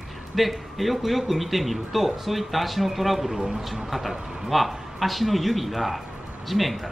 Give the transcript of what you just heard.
で、よくよく見てみると、そういった足のトラブルをお持ちの方っていうのは、足の指が地面から